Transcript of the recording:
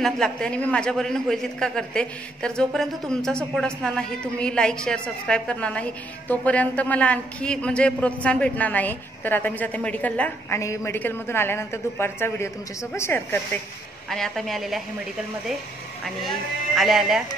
मेहनत लागते आणि मी माझ्या परीने होईल तितका करते. तर जोपर्यंत तुमचा सपोर्ट असणार नाही, तुम्ही like, share, subscribe करणार नाही, तोपर्यंत मला आणखी म्हणजे प्रोत्साहन भेटणार नाही. तर आता मी जाते मेडिकलला आणि मेडिकलमधून आल्यानंतर दुपारचा व्हिडिओ तुमच्यासोबत शेअर करते. आणि आता मी आलेले आहे मेडिकलमध्ये आणि आल्या आल्या.